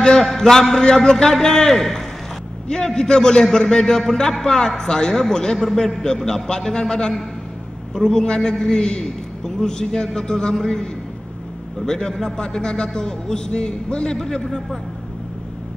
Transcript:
Zambry Abdul Kadir. Ya, kita boleh berbeza pendapat. Saya boleh berbeza pendapat dengan Badan Perhubungan Negeri, pengerusinya Dr. Zamri. Berbeza pendapat dengan Dato' Husni, boleh berbeza pendapat.